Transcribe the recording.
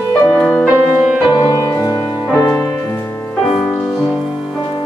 (no speech)